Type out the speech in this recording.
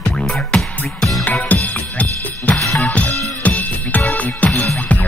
(no speech)